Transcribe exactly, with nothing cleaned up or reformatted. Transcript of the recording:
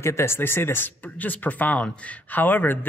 Get this, they say this just profound. However,